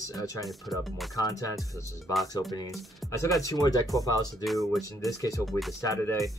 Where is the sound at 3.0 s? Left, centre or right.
Centre.